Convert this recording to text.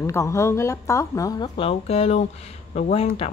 Còn hơn cái laptop nữa, rất là ok luôn. Rồi quan trọng.